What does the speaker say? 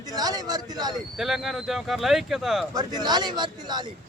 వర్ధిల్లాలి, వర్ధిల్లాలి. తెలంగాణ ఉద్యమకారుల ఐక్యత. వర్ధిల్లాలి, వర్ధిల్లాలి.